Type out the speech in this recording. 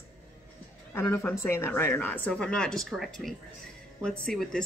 I don't know if I'm saying that right or not, so if I'm not, just correct me. Let's see what this